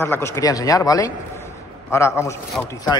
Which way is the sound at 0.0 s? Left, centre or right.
Centre.